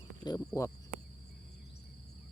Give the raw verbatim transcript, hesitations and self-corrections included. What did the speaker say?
เริ่มอวบ